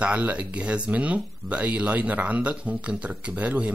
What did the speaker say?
تعلق الجهاز منه بأي liner عندك ممكن تركبها له. هي.